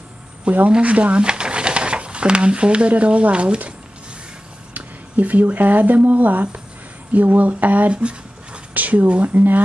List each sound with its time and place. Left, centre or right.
0.7 s speech: right
4.7 s speech: right
7.9 s speech: right
8.7 s speech: right